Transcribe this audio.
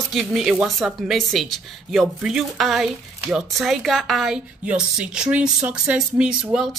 Give me a WhatsApp message. Your blue eye, your tiger eye, your citrine success means wealth.